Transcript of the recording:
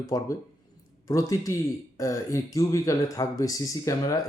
পর্বে। প্রতিটি কিউবিকালে থাকবে সিসি ক্যামেরা।